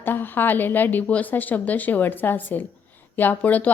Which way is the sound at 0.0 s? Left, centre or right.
Left.